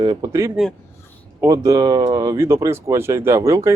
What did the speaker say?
Потрібні. Від оприскувача йде вилка.